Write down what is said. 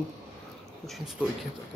Очень стойкий.